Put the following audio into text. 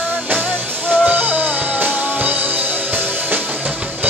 难过。